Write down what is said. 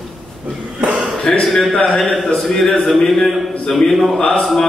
खींच लेता है ये तस्वीरें ज़मीन व आसमां।